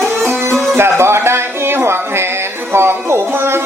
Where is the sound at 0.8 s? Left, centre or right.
Right.